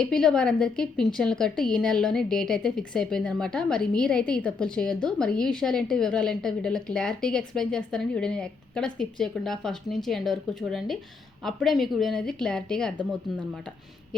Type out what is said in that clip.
ఏపీలో వారందరికీ పింఛన్ల కట్టు ఈ నెలలోనే డేట్ అయితే ఫిక్స్ అయిపోయిందనమాట. మరి మీరైతే ఈ తప్పులు చేయొద్దు. మరి ఈ విషయాలు ఏంటో, వివరాలు ఏంటో వీడియోలో క్లారిటీగా ఎక్స్ప్లెయిన్ చేస్తానండి. వీడియోని ఎక్కడ స్కిప్ చేయకుండా ఫస్ట్ నుంచి ఎండ్ వరకు చూడండి. అప్పుడే మీకు వీడియో అనేది క్లారిటీగా అర్థమవుతుందన్నమాట.